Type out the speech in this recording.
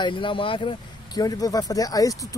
Ele na máquina, que é onde vai fazer a estruturação.